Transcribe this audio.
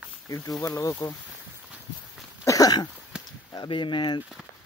YouTuber लोगों को। अभी मैं।